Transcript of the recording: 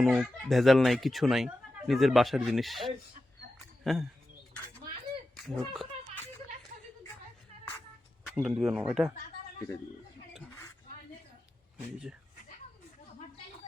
কোনো ভেজাল নাই, কিছু নাই, নিজের বাসার জিনিস। হ্যাঁ, হোক। কোনটা দিবে না এটা? এটা দিব। এই যে।